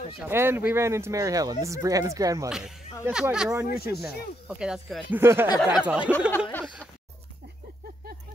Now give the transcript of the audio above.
And we ran into Mary Helen. This is Brianna's grandmother. Guess what? You're on YouTube now. Okay, that's good. That's all.